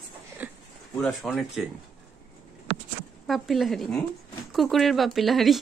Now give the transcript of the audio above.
পুরা স্বর্ণের চেইন। বাপ্পি লাহিড়ী, কুকুরের বাপ্পি লাহিড়ী।